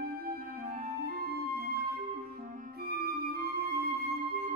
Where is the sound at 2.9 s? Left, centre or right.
Right.